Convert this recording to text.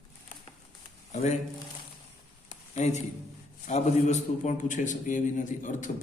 હવે અહીંથી આ બધી વસ્તુ પણ પૂછાઈ શકે એવી નથી. અર્થ.